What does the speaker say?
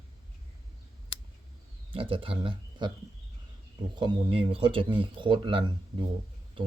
น่าจะทันนะ ถ้า ดูข้อมูลนี้เขาจะมีโค้ด run อยู่ตรง